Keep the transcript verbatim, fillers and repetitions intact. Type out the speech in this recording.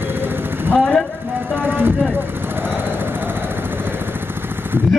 भारत माता की जय।